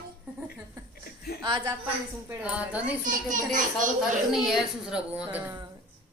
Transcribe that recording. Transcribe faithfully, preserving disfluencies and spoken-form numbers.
आज आपा ने सुपेड़ो। हाँ, तने सुन के बड़े सारो थारे नहीं है सुसरा बुआ कने। हाँ।